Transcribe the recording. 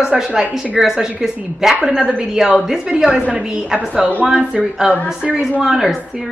Socialite, it's your girl Sochie Christie back with another video. This video is going to be episode 1 series of the series 1 or